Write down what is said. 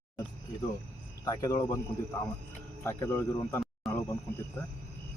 ಇದು ಟಾಕ್ಯದೊಳಗೆ ಬಂದು ಕುಂತಿತ್ತು ಹಾವು. ಟಾಕ್ಯದೊಳಗಿರುವಂಥ ನಳ ಬಂದು ಕುಂತಿತ್ತು.